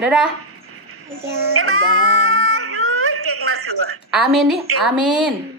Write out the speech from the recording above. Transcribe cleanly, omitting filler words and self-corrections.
Dadah. บ๊ายบาย เก่งมาสัว อาเมนดิ อาเมน.